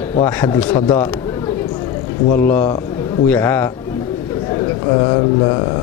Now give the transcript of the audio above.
واحد الفضاء ولا وعاء.